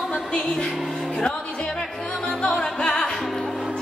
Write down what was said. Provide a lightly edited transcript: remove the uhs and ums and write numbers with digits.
맞니? 그러니 제발 그만 돌아가.